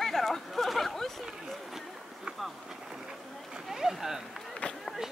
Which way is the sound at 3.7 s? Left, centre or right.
Centre.